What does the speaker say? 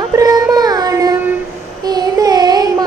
ప్రమాణం ఇదే.